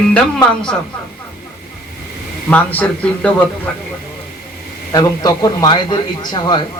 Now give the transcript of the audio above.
পিণ্ডম মাংসম, মাংসের পিণ্ডবৎ থাকে। এবং তখন মায়েদের ইচ্ছা হয়।